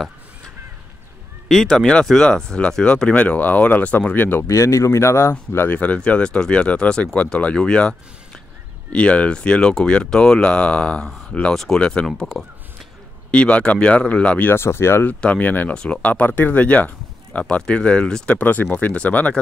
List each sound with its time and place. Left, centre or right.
1.5 s speech: centre; by 4.4 s left
4.4 s speech: left
5.7 s speech: left
8.9 s speech: centre
11.5 s speech: centre
14.4 s speech: left
15.0 s speech: left
15.7 s speech: centre
18.4 s speech: left